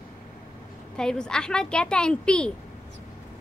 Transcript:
فيروز أحمد، KTNP.